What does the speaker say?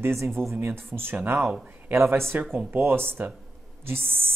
Desenvolvimento funcional, ela vai ser composta de